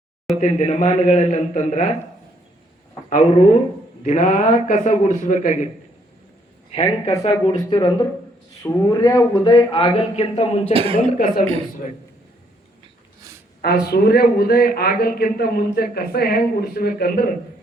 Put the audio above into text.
ಇವತ್ತಿನ ದಿನಮಾನಗಳಲ್ಲಿ ಅಂತಂದ್ರ ಅವರು ದಿನಾ ಕಸ ಗುಡಿಸ್ಬೇಕಾಗಿತ್ತು. ಹೆಂಗ್ ಕಸ ಗುಡಿಸ್ತೀರ ಅಂದ್ರ ಸೂರ್ಯ ಉದಯ ಆಗಲ್ಕಿಂತ ಮುಂಚೆ ಬಂದು ಕಸ ಗುಡಿಸ್ಬೇಕು. ಆ ಸೂರ್ಯ ಉದಯ ಆಗಲ್ಕಿಂತ ಮುಂಚೆ ಕಸ ಹೆಂಗ್ ಗುಡಿಸ್ಬೇಕಂದ್ರ.